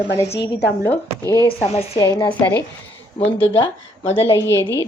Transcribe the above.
మన జీవితంలో ఏ సమస్య అయినా సరే ముందుగా మొదలయ్యేది.